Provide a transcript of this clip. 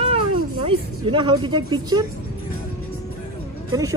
Nice. You know how to take picture? Can you show?